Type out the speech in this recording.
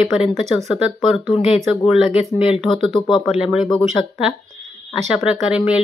पर्यंत सतत परतून घ्यायचं. गूळ लगेच मेल्ट होतो तूप वापरल्यामुळे, बघू शकता अशा प्रकारे मेल्ट.